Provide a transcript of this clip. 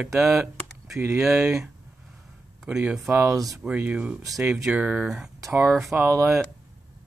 Like that, PDA, go to your files where you saved your tar file at.